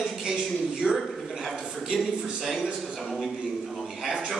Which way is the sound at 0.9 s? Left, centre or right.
Centre.